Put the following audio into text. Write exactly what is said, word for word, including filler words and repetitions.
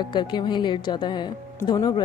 करके वहीं लेट जाता है। दोनों।